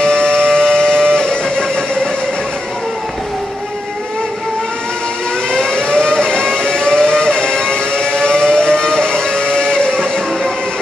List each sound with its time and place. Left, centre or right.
0.0 s music: centre
5.5 s vehicle: centre